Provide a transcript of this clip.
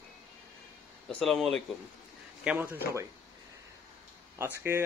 আসসালামু আলাইকুম, কেমন আছেন সবাই? আজকে